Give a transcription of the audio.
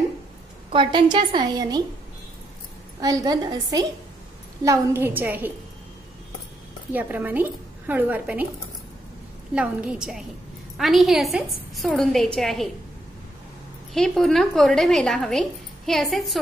कॉटनच्या सहाय्याने अलगद असे लावून घ्यायचे आहे. याप्रमाणे हळूवारपणे लावून घ्यायचे आहे आणि हे असेच सोडून द्यायचे आहे. हे पूर्ण कोरडे व्हायला हवे. हे असेच.